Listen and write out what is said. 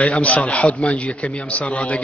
ئەمساڵ 7 مانگی یەکەمی ئەمساڵ.